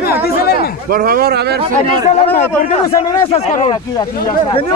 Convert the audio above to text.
Aquí está el arma. Por favor, a ver, señor. Aquí está el arma. ¿Por qué nos amenazas, cabrón? Aquí ya está.